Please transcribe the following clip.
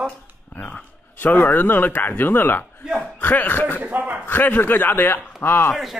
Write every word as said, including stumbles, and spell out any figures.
哎呀，小院儿弄得干净的了，还还还是搁家待啊。